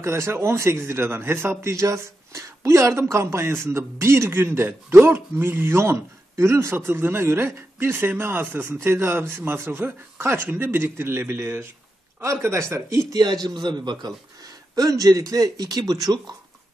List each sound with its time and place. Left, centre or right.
0.0 s a man's voice: right
13.1 s a man's voice: right